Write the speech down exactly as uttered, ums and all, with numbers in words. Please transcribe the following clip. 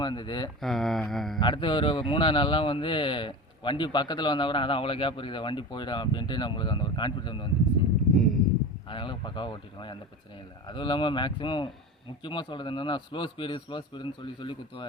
இருந்தது. ஆ ஆ, ஆ. அடுத்து ஒரு மூணாவது நாள்லாம் வந்து வண்டி பக்கத்தில் வந்தால் கூட அதான் அவ்வளோ கேப் இருக்குது, வண்டி போயிடும் அப்படின்ட்டு நம்மளுக்கு அந்த ஒரு கான்ஃபிடென்ட் வந்துச்சு. ம். அதனால் பக்காவாக ஓட்டிடுவோம், எந்த பிரச்சனையும் இல்லை. அதுவும் இல்லாமல் மேக்ஸிமம் முக்கியமாக சொல்கிறது என்னென்னா, slow speed slow ஸ்பீடுன்னு சொல்லி சொல்லி குத்துவார்.